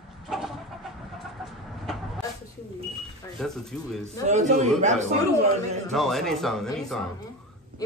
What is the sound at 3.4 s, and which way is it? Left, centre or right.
Speech, centre.